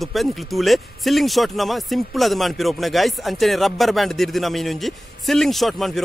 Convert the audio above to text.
ನಿಕ್ಲು ತೂಲೆ ಸಿಲ್ಲಿಂಗ್ ಶಾಟ್ ನಮ್ಮ ಸಿಂಪಲ್ ಅದು ಮನ್ಪಿರೋಪುನ ಗೈಸ್. ಅಂಚನೆ ರಬ್ಬರ್ ಬ್ಯಾಂಡ್ ದಿರ್ದು ನಮ್ಮ ಇನ್ನೊಂಜಿ ಸಿಲ್ಲಿಂಗ್ ಶಾಟ್ ಮನ್ಪಿರೋ.